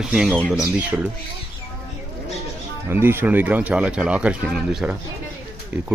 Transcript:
ఆకర్షణీయంగా ఉందో నందీశ్వరుడు. నందీశ్వరుని విగ్రహం చాలా చాలా ఆకర్షణీయంగా ఉంది సార్. ఇది.